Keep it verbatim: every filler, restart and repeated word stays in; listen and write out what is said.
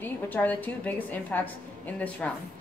Which are the two biggest impacts in this realm.